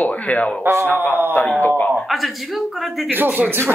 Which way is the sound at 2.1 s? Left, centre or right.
Centre.